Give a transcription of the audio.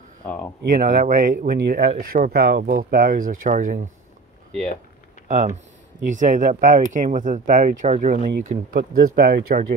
Oh. You know, that way when you at shore power, both batteries are charging. Yeah. You say that battery came with a battery charger, and then you can put this battery charger.